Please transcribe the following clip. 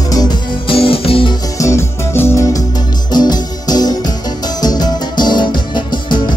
(no speech)